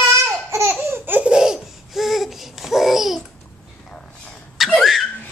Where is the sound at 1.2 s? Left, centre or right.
Centre.